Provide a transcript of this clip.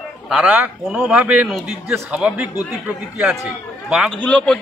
তারা কোনোভাবে নদীর যে স্বাভাবিক গতি প্রকৃতি আছে, বাঁধগুলো।